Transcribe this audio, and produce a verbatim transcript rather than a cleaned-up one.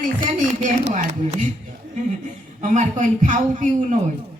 છે ને ઈ બેહવા દે. અમારે કોઈને ખાવું પીવું ન હોય.